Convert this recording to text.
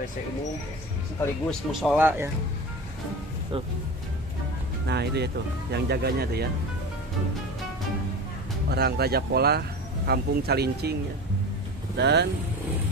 WC umum sekaligus musola ya. Tuh. Nah, itu ya tuh yang jaganya tuh ya. Orang Raja Pola, Kampung Calincing ya. Dan